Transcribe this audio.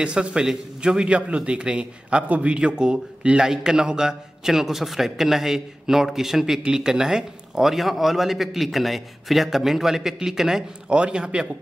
सबसे पहले जो वीडियो आप लोग देख रहे हैं, आपको वीडियो को लाइक करना होगा, चैनल को सब्सक्राइब करना है, नोटिफिकेशन पे क्लिक करना है और यहाँ ऑल वाले पे क्लिक करना है, फिर यहाँ कमेंट वाले पे क्लिक करना है और यहाँ पे आपको।